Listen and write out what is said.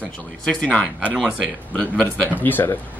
Essentially. 69. I didn't want to say it, but it's there. You said it.